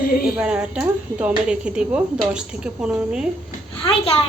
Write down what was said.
এবার এটা দমে রেখে দিব 10 থেকে 15 মিনিট।